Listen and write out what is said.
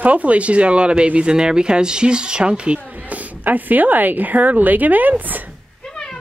Hopefully she's got a lot of babies in there because she's chunky. I feel like her ligaments.